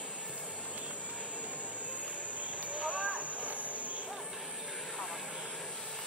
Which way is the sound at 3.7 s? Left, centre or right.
Right.